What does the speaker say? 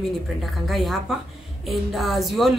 Mimi ni Brenda Kangai hapa, and as you all